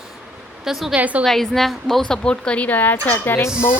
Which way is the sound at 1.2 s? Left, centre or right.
Centre.